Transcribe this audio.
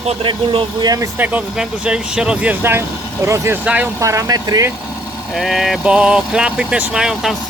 Podregulowujemy z tego względu, że już się rozjeżdżają parametry, bo klapy też mają tam.